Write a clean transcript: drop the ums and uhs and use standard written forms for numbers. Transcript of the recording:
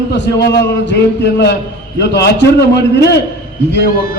ಸೇವಾಲಾಲರ ಜಯಂತಿಯನ್ನ ಇವತ್ತು ಆಚರಣೆ ಮಾಡಿದಿರಿ. ಇದೇ ಒಗ್ಗ.